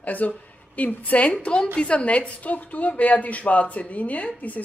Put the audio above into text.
Also im Zentrum dieser Netzstruktur wäre die schwarze Linie, diese